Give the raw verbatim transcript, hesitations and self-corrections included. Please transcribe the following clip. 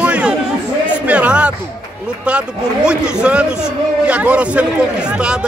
Sonho esperado, lutado por muitos anos e agora sendo conquistada.